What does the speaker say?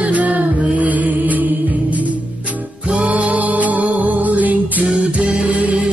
Away. Calling today.